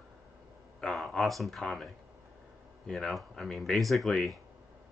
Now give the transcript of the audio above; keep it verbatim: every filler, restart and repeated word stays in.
Uh, awesome comic. You know, I mean, basically,